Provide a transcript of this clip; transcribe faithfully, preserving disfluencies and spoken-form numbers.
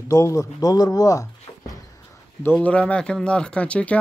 Dollar, dollar bu. Dollar amakini narxi qancha ekan?